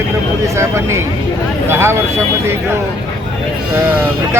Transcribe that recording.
नरेंद्र मोदी साहेबांनी 10 वर्षामध्ये जो विकास.